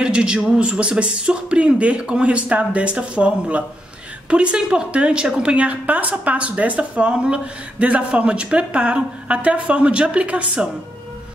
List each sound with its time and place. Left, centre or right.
0.0 s a woman's voice: centre